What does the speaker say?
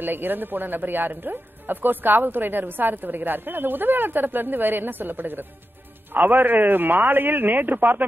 இறந்து போன நபர் யார் என்று அப்கோர்ஸ் காவல்துறையினர் விசாரித்து வருகிறார்கள். அந்த உதவியாளர் தரப்பிலிருந்து வேற என்ன சொல்லப்படுகிறது? அவர் மாலையில் நேற்று பார்த்தோம்.